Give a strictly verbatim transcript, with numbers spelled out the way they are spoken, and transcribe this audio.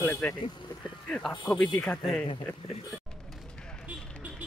लेते हैं, आपको भी दिखाते हैं।